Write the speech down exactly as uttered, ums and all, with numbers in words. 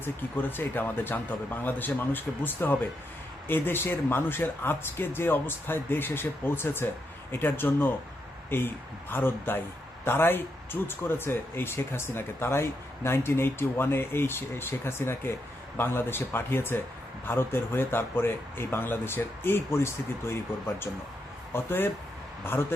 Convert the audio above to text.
কি করেছে, এটা আমাদের জানতে হবে। বাংলাদেশের মানুষকে বুঝতে হবে, এদেশের মানুষের আজকে যে অবস্থায় দেশ এসে পৌঁছেছে, এটার জন্য এই ভারত দায়ী। তারাই চুজ করেছে এই শেখ হাসিনাকে, তারাই নাইনটিন এইটটি ওয়ানে এই শেখ হাসিনাকে বাংলাদেশে পাঠিয়েছে ভারতের হয়ে, তারপরে এই বাংলাদেশের এই পরিস্থিতি তৈরি করবার জন্য। অতএব ভারতের